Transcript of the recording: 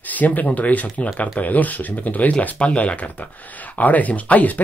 Siempre encontraréis aquí una carta de dorso, siempre encontraréis la espalda de la carta. Ahora decimos, ay, espera.